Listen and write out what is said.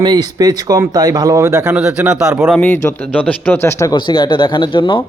আমি স্পেস কম, তাই ভালোভাবে দেখানো যাচ্ছে না, তারপর আমি যথেষ্ট চেষ্টা করছি গাড়িটা দেখানোর জন্য।